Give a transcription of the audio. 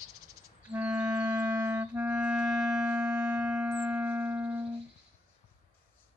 (no speech)